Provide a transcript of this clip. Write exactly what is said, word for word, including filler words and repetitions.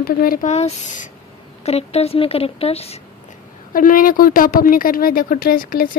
पे मेरे पास करेक्टर्स में करेक्टर्स, और मैंने कोई टॉप अप नहीं करवाया। देखो ड्रेस के।